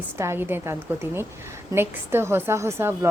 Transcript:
ಇಷ್ಟ ಆಗಿದೆ ಅಂತ ಅಂದ್ಕೋತೀನಿ. ನೆಕ್ಸ್ಟ್ ಹೊಸ ಹೊಸ.